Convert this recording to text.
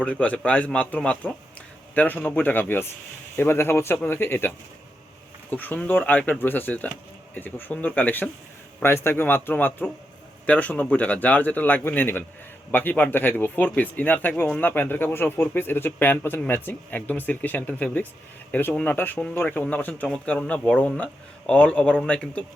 করা আছে। প্রাইস মাত্র মাত্র 1390 টাকা ভিউয়ার্স। এবার দেখা হচ্ছে আপনাদেরকে এটা খুব সুন্দর আরেকটা ড্রেস আছে এটা, এই যে খুব সুন্দর কালেকশন। প্রাইস থাকবে মাত্র মাত্র 1390 টাকা। যার যেটা লাগবে নিয়ে নেবেন। বাকি পার্ট দেখাই দিব। 4 পিস ইনার থাকবে, ওন্না, প্যান্টের কাপড় সহ 4 পিস। এটা হচ্ছে প্যান্ট পাচ্ছেন ম্যাচিং, একদম সিল্কি শ্যান্টেন ফেব্রিক্স। এটা হচ্ছে ওন্নাটা, সুন্দর একটা ওন্না পাচ্ছেন, চমৎকার ওন্না, বড় ওন্না, অল ওভার ওন্নায় কিন্তু।